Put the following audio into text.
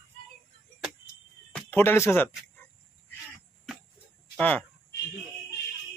Photo इसके साथ। हाँ।